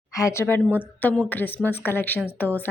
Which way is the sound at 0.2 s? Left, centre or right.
Left.